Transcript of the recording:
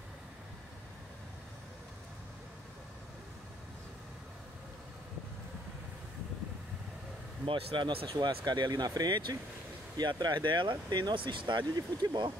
Mostrar nossa churrascaria ali na frente. E atrás dela tem nosso estádio de futebol.